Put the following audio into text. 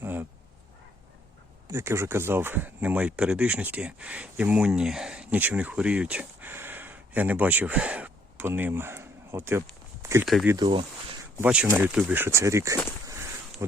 Як я вже казав, не мають передишності, імунні, нічим не хворіють. Я не бачив по ним. От я кілька відео бачив на Ютубі, що це рік.